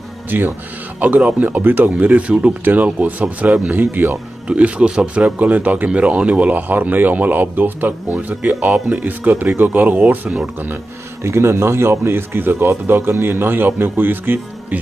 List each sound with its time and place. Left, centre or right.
0.3 s a man's voice: right; by 3.7 s centre
3.7 s a man's voice: right
4.5 s a man's voice: right
8.7 s speech: centre
9.0 s a man's voice: right
11.2 s a man's voice: right